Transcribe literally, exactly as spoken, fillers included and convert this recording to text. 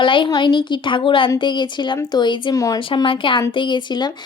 বলাই হয়নি কি ঠাকুর আনতে গেছিলাম। তো এই যে মনসা মাকে আনতে গেছিলাম।